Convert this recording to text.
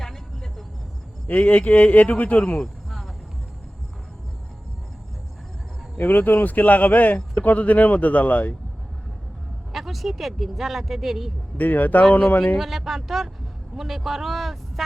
এই এই এটুকুই তরমুজ। এগুলো তরমুজ কি লাগাবে? কতদিনের মধ্যে জ্বালায়? এখন শীতের দিন, জ্বালাতে দেরি হয়। দেরি হয়, তাও অনুমানিক হলে পান্তর মনে করো।